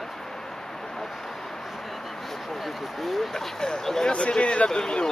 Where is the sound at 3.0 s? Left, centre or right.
Centre.